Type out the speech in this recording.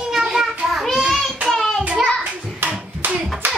見てよ。